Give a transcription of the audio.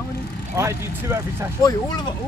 I do 2 every session. Oi, all of